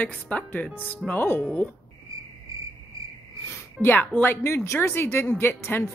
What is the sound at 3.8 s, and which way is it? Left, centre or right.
Speech, left.